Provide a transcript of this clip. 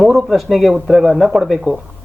ಮೂರು ಪ್ರಶ್ನೆಗೆ ಉತ್ತರಗಳನ್ನು ಕೊಡಬೇಕು.